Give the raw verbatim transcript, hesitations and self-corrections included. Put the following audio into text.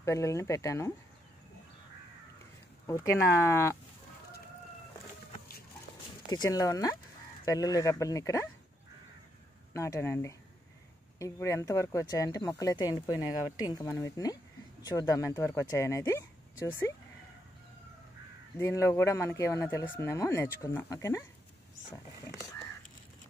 వెల్లుల్లిని పెట్టాను. ఊరికే నా కిచెన్లో ఉన్న వెల్లుల్లి రబ్బల్ని ఇక్కడ నాటానండి. ఇప్పుడు ఎంతవరకు వచ్చాయంటే మొక్కలైతే ఎండిపోయినాయి కాబట్టి ఇంకా మనం వీటిని చూద్దాం ఎంతవరకు వచ్చాయనేది చూసి దీనిలో కూడా మనకి ఏమన్నా తెలుస్తుందేమో నేర్చుకుందాం. ఓకేనా? సరే ఫ్రెండ్స్.